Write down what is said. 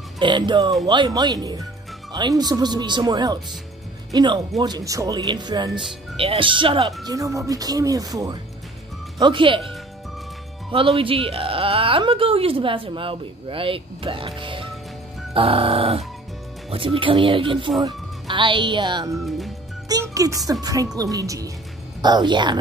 And, why am I in here? I'm supposed to be somewhere else. You know, watching Charlie and Friends. Yeah, shut up. You know what we came here for. Okay. Well, Luigi, I'm gonna go use the bathroom. I'll be right back. What did we come here again for? I think it's to prank Luigi. Oh, yeah, I